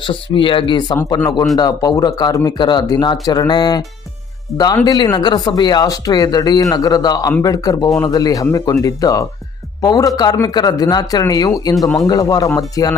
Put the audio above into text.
ಯಶಸ್ವಿಯಾಗಿ ಸಂಪನ್ನಗೊಂಡ ಪೌರ ಕಾರ್ಮಿಕರ ದಿನಾಚರಣೆ. ದಾಂಡೇಲಿ ನಗರಸಭೆಯ ಆಶ್ರಯದಡಿ ನಗರದ ಅಂಬೇಡ್ಕರ್ ಭವನದಲ್ಲಿ ಹಮ್ಮಿಕೊಂಡಿದ್ದ ಪೌರ ಕಾರ್ಮಿಕರ ದಿನಾಚರಣೆಯು ಇಂದು ಮಂಗಳವಾರ ಮಧ್ಯಾಹ್ನ.